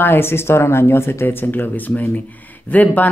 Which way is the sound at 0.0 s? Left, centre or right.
Left.